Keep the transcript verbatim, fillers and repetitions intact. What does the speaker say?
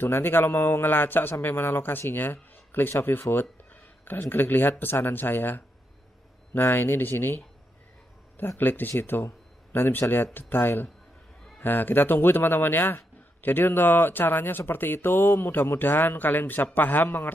Nanti kalau mau ngelacak sampai mana lokasinya, klik Shopee Food, kalian klik lihat pesanan saya. Nah, ini di sini, kita klik di situ. Nanti bisa lihat detail. Nah, kita tunggu teman-teman ya. Jadi untuk caranya seperti itu, mudah-mudahan kalian bisa paham, mengerti.